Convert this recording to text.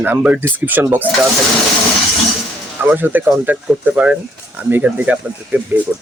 Number description বক্সে দেওয়া থাকবে, আমার সাথে কন্ট্যাক্ট করতে পারেন, আমি এখান থেকে আপনাদেরকে বের করতে।